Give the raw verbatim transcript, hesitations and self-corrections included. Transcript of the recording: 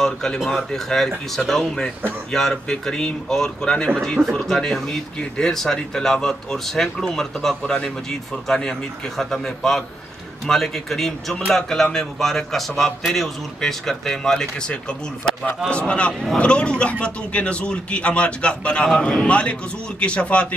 और कलिमात खैर की सदाओं में या रब करीम और कुरान मजीद फ़ुरक़ान हमीद की ढेर सारी तिलावत और सैकड़ों मरतबा कुरान मजीद फ़ुरक़ान हमीद के ख़त्म पाक मालिक करीम जुमला कलाम मुबारक का सवाब तेरे हुजूर पेश करते हैं, मालिक इसे कबूल फरमा। बना करोड़ों रहमतों के नज़ूल की आमाजगाह बना। मालिक हुजूर की शफात।